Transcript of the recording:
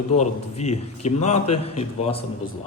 Коридор, дві кімнати і два санвузла.